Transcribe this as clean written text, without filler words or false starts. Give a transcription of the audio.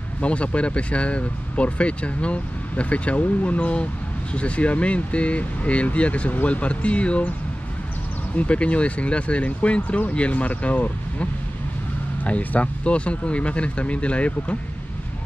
Vamos a poder apreciar por fechas, ¿no? La fecha 1, sucesivamente, el día que se jugó el partido, un pequeño desenlace del encuentro y el marcador, ¿no? Ahí está. Todos son con imágenes también de la época.